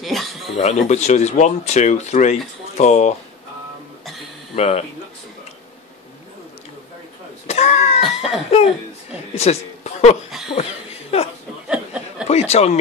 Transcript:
Right, number 2. There's 1, 2, 3, 4. Right. It says, put your tongue.